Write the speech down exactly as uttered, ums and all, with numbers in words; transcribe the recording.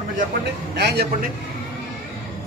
మీరు చెప్పండి, న్యాయం చెప్పండి.